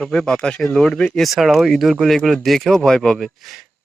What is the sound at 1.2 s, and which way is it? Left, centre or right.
Speech, centre.